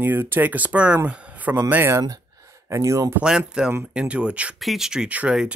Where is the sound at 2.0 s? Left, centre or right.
Right.